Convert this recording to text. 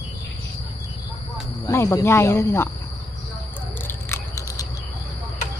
ในบักใหญ่เลยพี่น้อง